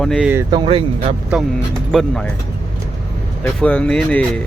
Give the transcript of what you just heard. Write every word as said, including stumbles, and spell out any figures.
นี่ต้องเร่งครับต้องเบิ้ลหน่อย แต่เฟืองนี้นี่